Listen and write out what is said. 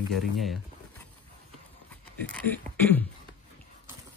Jarinya ya.